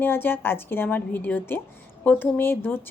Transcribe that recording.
নেওয়া যাক আজকের আমার ভিডিওতে। প্রথমে 2